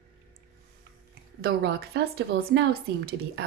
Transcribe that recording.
Though rock festivals now seem to be